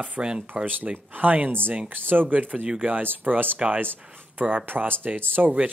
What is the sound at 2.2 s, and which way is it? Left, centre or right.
Speech, right.